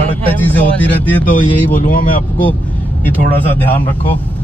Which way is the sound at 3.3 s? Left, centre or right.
Centre.